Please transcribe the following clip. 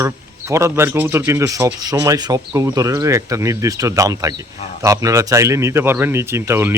ফরহাদ ভাইয়ের কবুতর কিন্তু সব সময় সব কবুতরের একটা নির্দিষ্ট দাম থাকে, তো আপনারা চাইলে নিতে পারবেন নিশ্চিন্তা ও।